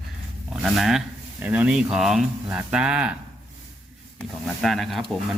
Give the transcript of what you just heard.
อ๋อนั่นนะแล้วนี่ของลาต้า นี่ของลาต้านะครับผมมัน